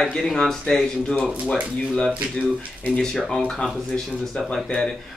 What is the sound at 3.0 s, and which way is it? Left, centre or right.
Speech, centre.